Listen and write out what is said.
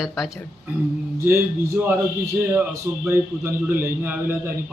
પાછળ? જે બીજો આરોપી છે અશોકભાઈ, પોતાની જોડે લઈને આવેલા હતા. એની.